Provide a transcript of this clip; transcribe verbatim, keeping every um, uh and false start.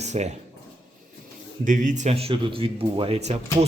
Все. Дивіться, що тут відбувається. По